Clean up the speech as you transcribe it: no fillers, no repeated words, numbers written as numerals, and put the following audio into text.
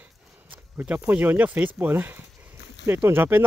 Kuv cov phooj ywg nyob Facebook na, nej tuaj nrog peb noj.